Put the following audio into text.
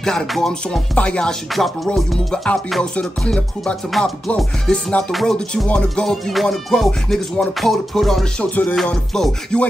Gotta go, I'm so on fire, I should drop a roll. You move an oppie though, so the cleanup crew about to mop and glow. This is not the road that you wanna go if you wanna grow. Niggas wanna pull to put on a show till they on the floor. You ain't.